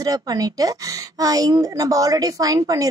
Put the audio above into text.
பண்ணிட்டு இங்க நம்ம ஆல்ரெடி ஃபைண்ட் பண்ணி.